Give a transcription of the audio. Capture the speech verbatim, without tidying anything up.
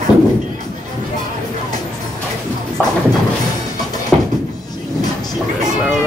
That's all.